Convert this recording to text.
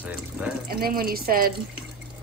Say it was bad. And then when you said